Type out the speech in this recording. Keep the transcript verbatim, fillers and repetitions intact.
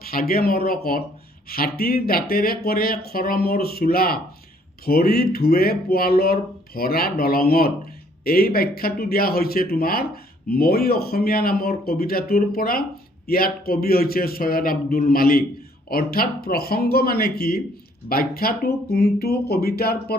ভাগে মৰকত, হাতীৰ দাঁতেৰে কৰে খৰমৰ চোলা, ভৰি ধোৱে পোৱালৰ ভৰা দলঙত। এই ব্যাখ্যাটো দিয়া হৈছে তোমাৰ মই অসমীয়া নামৰ কবিতাটোৰ পৰা। ইয়াত কবি হৈছে চৈয়দ আব্দুল মালিক। অৰ্থাৎ প্ৰসংগ মানে কি? ব্যাখ্যাটো কোনটো কবিতাৰ পৰা।